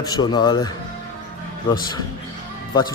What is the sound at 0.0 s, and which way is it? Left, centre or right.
Speech, centre.